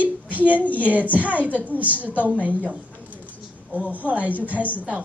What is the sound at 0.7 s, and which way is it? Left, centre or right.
A woman's voice, right.